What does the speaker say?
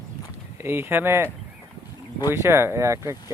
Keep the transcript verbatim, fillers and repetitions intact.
এইখানে বইসা একটা।